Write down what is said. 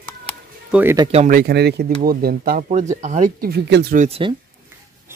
তো এটাকে আমরা এখানে রেখে দিব। দেন তারপরে যে আরেকটি ভেহিকেলস রয়েছে।